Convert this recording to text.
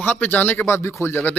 वहाँ पे जाने के बाद भी खुल जाएगा।